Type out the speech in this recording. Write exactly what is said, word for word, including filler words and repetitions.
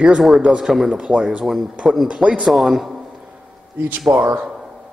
Here's where it does come into play, is when putting plates on each bar.